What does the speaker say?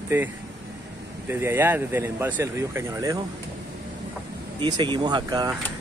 Desde allá, desde el embalse del río Cañaveralejo, y seguimos acá.